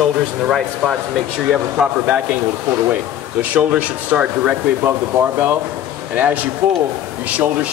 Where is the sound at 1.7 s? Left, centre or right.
Centre.